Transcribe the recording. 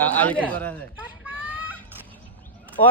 આ એક.